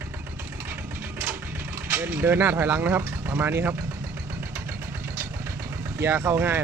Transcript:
เดินหน้าถอยหลังนะครับ ประมาณนี้ครับ เกียร์เข้าง่าย